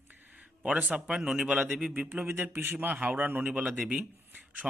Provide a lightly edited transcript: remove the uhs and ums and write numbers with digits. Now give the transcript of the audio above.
পরে sub point Nanibala দেবী। বিপ্লবীদের পিসিমা হাওড়ার ননীবালা দেবী।